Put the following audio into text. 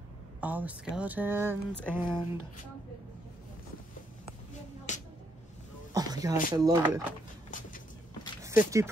All the skeletons and oh my gosh, I love it. 50%